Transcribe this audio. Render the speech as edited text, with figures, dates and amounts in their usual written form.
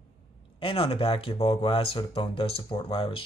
And on the back you have all glass, so the phone does support wireless